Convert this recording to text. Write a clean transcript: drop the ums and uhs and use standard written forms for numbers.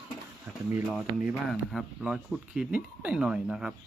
อาจจะมีรอยตรงนี้บ้างนะครับ รอยขูดขีดนิดๆหน่อยๆนะครับ